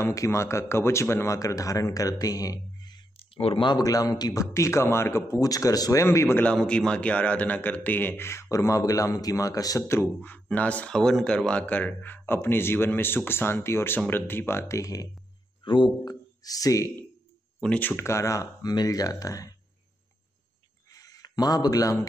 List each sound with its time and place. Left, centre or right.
0.0 s speech: left
3.5 s speech: left
3.8 s speech: left
5.4 s speech: left
6.0 s speech: left
6.4 s a man's voice: centre; by 9.8 s left
9.8 s a man's voice: left
11.0 s a man's voice: centre; by 15.0 s left
15.6 s speech: left
16.0 s speech: left
17.6 s speech: centre
17.9 s speech: left
20.9 s a sound: left